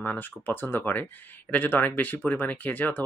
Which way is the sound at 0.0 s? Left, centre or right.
Left.